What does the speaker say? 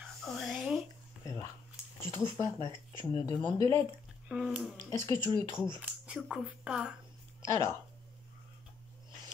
Oui. Fais voir. Tu trouves pas? Bah, tu me demandes de l'aide. Est-ce que tu le trouves? Je trouve pas. Alors.